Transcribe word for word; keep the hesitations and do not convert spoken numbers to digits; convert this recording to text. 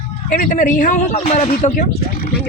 એમને તમે રિહાવ હું કામ મારાથી તો કયો?